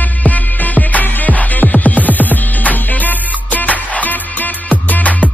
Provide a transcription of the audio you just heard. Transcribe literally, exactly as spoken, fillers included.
(no speech)